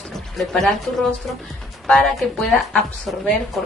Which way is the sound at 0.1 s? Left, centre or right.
Centre.